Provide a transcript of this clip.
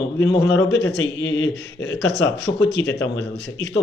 Він мог наробити цей кацап, що хотіти там вижилося. І хто